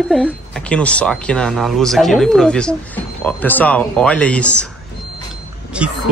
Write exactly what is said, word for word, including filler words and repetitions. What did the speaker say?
Aqui no sol, aqui na, na luz, aqui no improviso. Ó, pessoal, olha isso. Que